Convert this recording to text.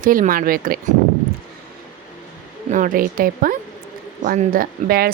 Fill ಮಾಡ್ಬೇಕು ರೀ. ನೋಡಿರಿ, ಈ ಟೈಪ ಒಂದು.